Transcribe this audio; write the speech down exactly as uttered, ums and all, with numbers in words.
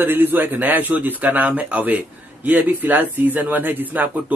Release हुआ एक नया शो जिसका नाम है अवे। ये अभी फिलहाल सीजन वन है जिसमें आपको।